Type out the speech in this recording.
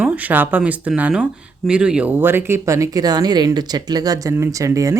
శాపం ఇస్తున్నాను, మీరు ఎవ్వరికీ పనికిరాని రెండు చెట్లుగా జన్మించండి అని.